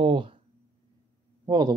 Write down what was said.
Well, the